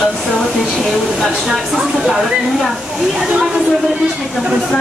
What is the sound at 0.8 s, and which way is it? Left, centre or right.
Speech, centre.